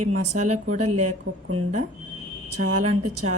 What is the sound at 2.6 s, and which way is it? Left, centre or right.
Speech, right.